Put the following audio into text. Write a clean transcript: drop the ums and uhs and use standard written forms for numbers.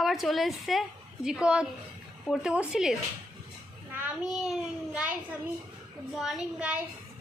আবার চলে এসছে। জিকো, পড়তে বসছিলিস? না, আমি গাইস, আমি good morning guys.